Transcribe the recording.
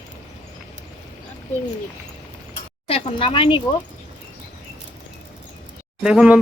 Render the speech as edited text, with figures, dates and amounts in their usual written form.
আর 2 minute. এখন নামাই নিব। দেখুন।